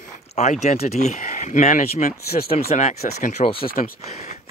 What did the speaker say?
Identity management systems and access control systems.